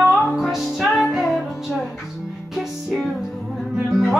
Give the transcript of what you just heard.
Won't question it, I'll just kiss you and then.